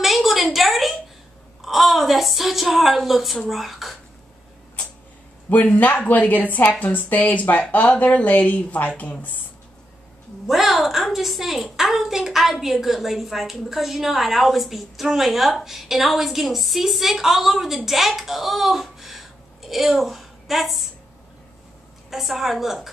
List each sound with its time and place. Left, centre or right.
0.0 s a sound: centre
1.6 s a woman's voice: centre
5.5 s speech: left
10.4 s a woman's voice: centre
22.1 s a woman's voice: centre